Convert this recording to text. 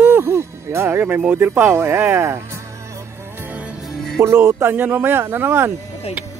Yeah, may model pa. Oh. Yeah. Pulutan yan mamaya na naman.